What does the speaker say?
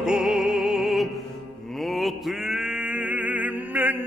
Но ты меня.